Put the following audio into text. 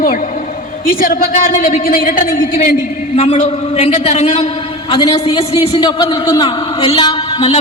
ഈ ചെറുപ്പക്കാരന് ലഭിക്കുന്ന ഇരട്ട നീതിക്ക് വേണ്ടി നമ്മൾ രംഗത്തിറങ്ങണം. അതിന് CSDSന്റെ ഒപ്പം നിൽക്കുന്ന എല്ലാ നല്ല